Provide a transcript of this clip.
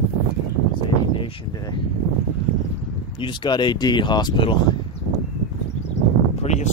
It's Aviation Day. You just got AD'd, hospital. Pretty.